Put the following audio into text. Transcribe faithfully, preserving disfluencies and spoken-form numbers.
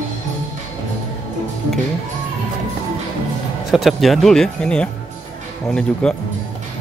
Oke. Set-set jadul ya ini ya. Oh, ini juga.